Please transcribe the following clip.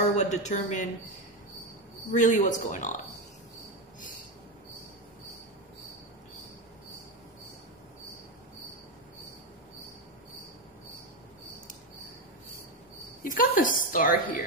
Are what determine really what's going on. You've got the Star here.